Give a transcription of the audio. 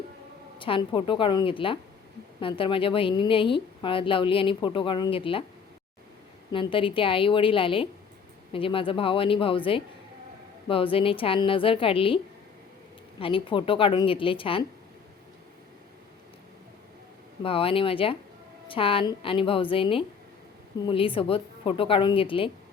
छान फोटो काढून घेतला. नंतर माझ्या बहिणीनेही हळद लावली आणि फोटो काढून घेतला. नंतर इथे आई वडील आले, म्हणजे माझा भाऊ आणि भाऊजई. भाऊजईने छान नजर काढली आणि फोटो काढून घेतले छान. भावाने माझ्या छान आणि भाऊजईने मुलीसोबत फोटो काढून घेतले.